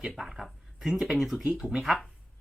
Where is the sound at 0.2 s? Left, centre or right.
Centre.